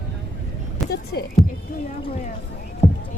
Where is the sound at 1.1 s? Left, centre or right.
Left.